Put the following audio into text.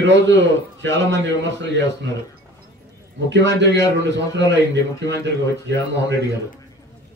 ఈరోజు చాలా మంది విమర్శలు చేస్తున్నారు. ముఖ్యమంత్రి గారు 2 సంవత్సరాలు అయింది ముఖ్యమంత్రిగా వచ్చి జగన్మోహన్ రెడ్డి గారు.